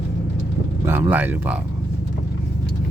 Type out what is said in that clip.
มหาวิทยาลัยหรือเปล่า